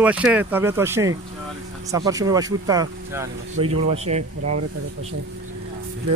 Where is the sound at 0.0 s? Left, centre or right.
Centre.